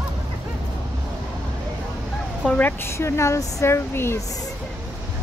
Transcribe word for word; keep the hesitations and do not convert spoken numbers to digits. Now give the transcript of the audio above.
Correctional Service.